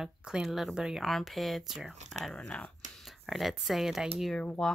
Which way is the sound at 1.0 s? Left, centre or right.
Centre.